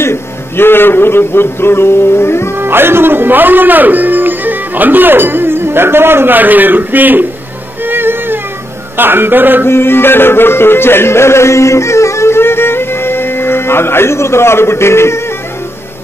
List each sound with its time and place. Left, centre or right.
0.0 s a man's voice: left
2.6 s a man's voice: right
7.8 s music: right
8.9 s a man's voice: right
9.7 s music: left